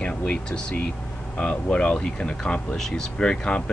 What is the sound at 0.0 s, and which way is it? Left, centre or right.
Speech, centre.